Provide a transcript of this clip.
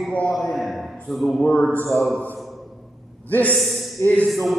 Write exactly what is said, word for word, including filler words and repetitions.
Brought in to the words of, "This is the